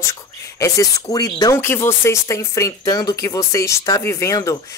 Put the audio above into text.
Essa escuridão que você está enfrentando, que você está vivendo,